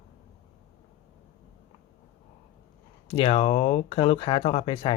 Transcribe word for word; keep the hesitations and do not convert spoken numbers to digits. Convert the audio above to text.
เดี๋ยวเครื่องลูกค้าต้องเอาไปใส่